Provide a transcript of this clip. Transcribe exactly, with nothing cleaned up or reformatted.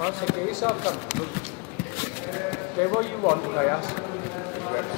I said, get yourself comfortable. Get what you want, Gaius.